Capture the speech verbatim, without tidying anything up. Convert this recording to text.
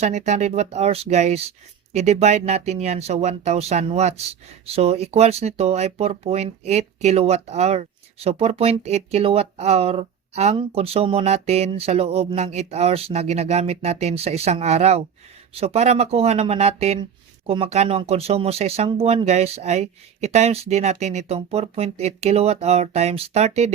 eight hundred watt hours guys, i-divide natin yan sa one thousand watts. So equals nito ay four point eight kilowatt hour. So four point eight kilowatt hour ang konsumo natin sa loob ng eight hours na ginagamit natin sa isang araw. So para makuha naman natin kung magkano ang konsumo sa isang buwan guys, ay i-times din natin itong four point eight kilowatt hour times thirty.